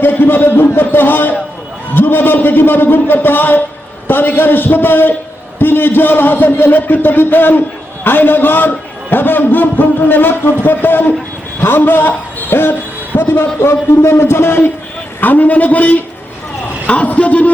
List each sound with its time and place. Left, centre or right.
0.0 s a man's voice: left
13.6 s a man's voice: left
15.2 s a man's voice: left